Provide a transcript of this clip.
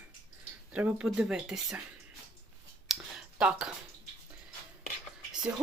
Треба подивитися. Так. Сьогодні.